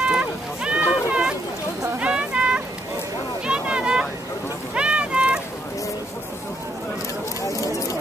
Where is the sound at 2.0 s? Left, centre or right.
Centre.